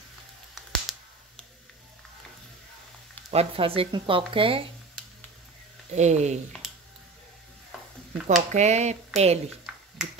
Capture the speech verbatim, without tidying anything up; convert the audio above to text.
Pode fazer com qualquer, é, com qualquer pele de